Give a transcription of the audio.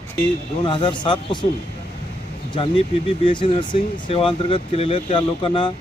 2007पासून ज्यांनी PB BSc nursing सेवांतर्गत केलेले आहे, त्या लोकांना.